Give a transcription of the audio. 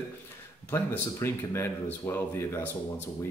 I'm playing the Supreme Commander as well via Vassal once a week.